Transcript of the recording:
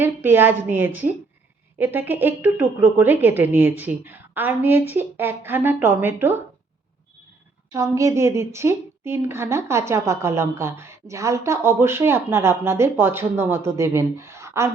পেঁয়াজ নিয়েছি, এটাকে একটু টুকরো করে কেটে নিয়েছি। আর নিয়েছি একখানা টমেটো, সঙ্গে দিয়ে দিচ্ছি তিনখানা কাঁচা পাকা লঙ্কা। ঝালটা অবশ্যই আপনারা আপনাদের পছন্দ মতো দেবেন। আর